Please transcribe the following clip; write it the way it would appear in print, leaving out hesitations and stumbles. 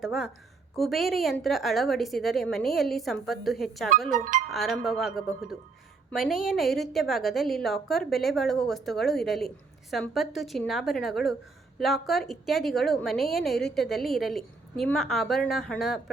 ಅಥವಾ ಕುಬೇರ ಯಂತ್ರ ಅಳವಡಿಸಿದರೆ ಮನೆಯಲ್ಲಿ ಸಂಪತ್ತು ಹೆಚ್ಚಾಗಲು ಆರಂಭವಾಗಬಹುದು. ಮನೆಯ ನೈಋತ್ಯ ಭಾಗದಲ್ಲಿ ಲಾಕರ್, ಬೆಲೆಬಾಳುವ ವಸ್ತುಗಳು ಇರಲಿ. ಸಂಪತ್ತು, ಚಿನ್ನಾಭರಣಗಳು, ಲಾಕರ್ ಇತ್ಯಾದಿಗಳು ಮನೆಯ ನೈಋತ್ಯದಲ್ಲಿ ಇರಲಿ. ನಿಮ್ಮ ಆಭರಣ, ಹಣ.